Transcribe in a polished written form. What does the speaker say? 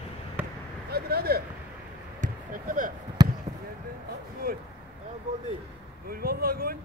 Hadi hadi. Bekleme. Yerden at gol. Tamam, gol değil. Gol vallahi gol.